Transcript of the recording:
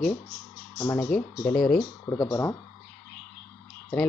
நம்ம இன்றைக்கி டெலிவரி கொடுக்க போகிறோம். சென்னையில்.